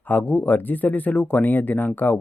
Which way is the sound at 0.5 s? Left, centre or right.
Left.